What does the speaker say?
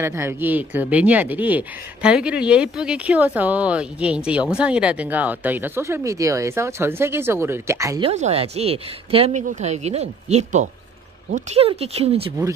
다육이 그 매니아들이 다육이를 예쁘게 키워서 이게 이제 영상이라든가 어떤 이런 소셜미디어에서 전 세계적으로 이렇게 알려져야지 대한민국 다육이는 예뻐. 어떻게 그렇게 키우는지 모르겠어.